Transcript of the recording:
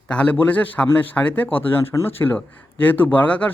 তাহলে বলেছে সামনের সারিতে কতজন সৈন্য ছিল। যেহেতু বর্গাকার।